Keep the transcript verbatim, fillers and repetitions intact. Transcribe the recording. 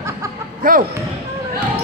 Go.